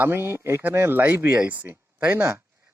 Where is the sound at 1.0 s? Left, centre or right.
Right.